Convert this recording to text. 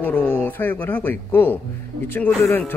사육을 하고 있고, 이 친구들은